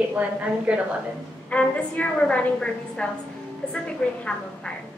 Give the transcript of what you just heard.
Caitlin. I'm in grade 11. And this year we're running Burnaby South's Pacific Ring Handbell Choir.